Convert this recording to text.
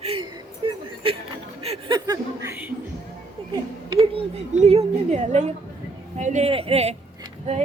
Yung leon yun eh. Leon. Ay,.